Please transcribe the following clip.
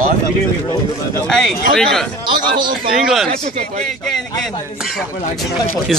Hey, England. England. Again. He's